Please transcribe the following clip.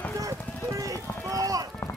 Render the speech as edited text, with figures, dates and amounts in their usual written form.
2, 3, 4.